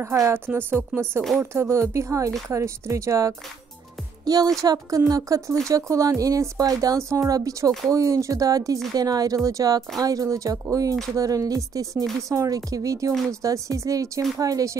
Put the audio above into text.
Hayatına sokması ortalığı bir hayli karıştıracak. Yalı Çapkını'na katılacak olan Enes Bay'dan sonra birçok oyuncu da diziden ayrılacak. Ayrılacak oyuncuların listesini bir sonraki videomuzda sizler için paylaşacağım.